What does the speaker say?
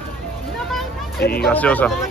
Y gaseosa.